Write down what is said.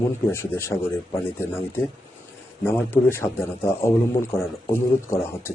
পিপাসুদের সাগরের পানিতে নামার পূর্বে সাবধানতা অবলম্বন করার অনুরোধ করা হচ্ছে।